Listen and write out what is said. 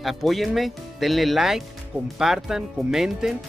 Apóyenme, denle like, compartan, comenten.